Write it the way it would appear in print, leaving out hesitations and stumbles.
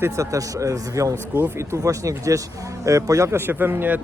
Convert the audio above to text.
Też związków i tu właśnie gdzieś pojawia się we mnie.